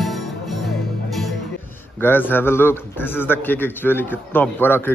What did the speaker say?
Guys, have a look. This is the cake actually. कितना बड़ा cake.